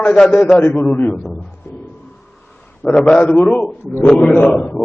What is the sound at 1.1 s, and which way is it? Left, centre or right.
Speech, centre.